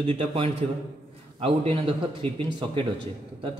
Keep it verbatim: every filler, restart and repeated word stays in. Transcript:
ଦୁଇଟା ପଏଣ୍ଟ ଥିବା। ଆଉ ଗୋଟେ ଏନେ ଦେଖ, three pin socket ଅଛେ, ତ ତାର।